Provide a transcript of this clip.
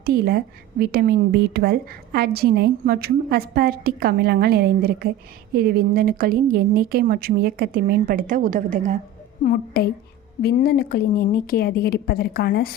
அத்தியில் vitamin B12, arginine மற்றும் aspartic அமிலங்கள் நிறைந்திருக்கு. இது விந்தணுக்களின் எண்ணிக்கை மற்றும் இயக்கத்தை மேம்படுத்த உதவுதுங்க. முட்டை விந்தணுக்களின் எண்ணிக்கையை அதிகரிப்பதற்கான.